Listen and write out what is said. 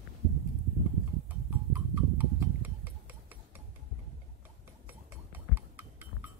(no speech)